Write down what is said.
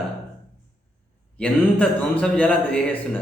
ఎంత ధ్వంసం చేయాలో అంత చేసేస్తున్నారు.